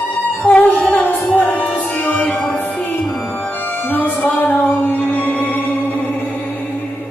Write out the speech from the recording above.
Oyen a los muertos y hoy por fin nos van a oír.